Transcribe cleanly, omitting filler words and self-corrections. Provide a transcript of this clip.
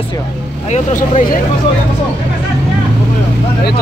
Hay otro surprise, ¿eh?